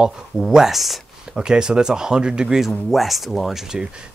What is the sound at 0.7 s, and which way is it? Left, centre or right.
Speech, centre.